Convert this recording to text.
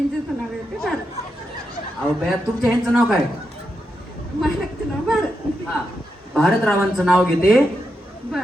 त्यांचं नाव येते भारत. अहो बया, तुमच्या ह्यांचं नाव काय? मालकचं नाव भारत. हा, भारतरावांचं नाव घेते.